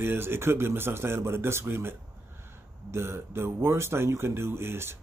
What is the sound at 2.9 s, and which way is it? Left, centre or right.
Speech, right.